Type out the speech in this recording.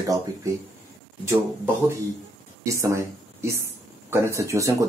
Topic पे जो बहुत ही इस समय इस करंट सिचुएशन को।